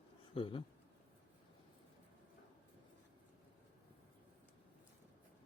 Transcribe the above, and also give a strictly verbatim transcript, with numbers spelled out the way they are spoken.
Şöyle.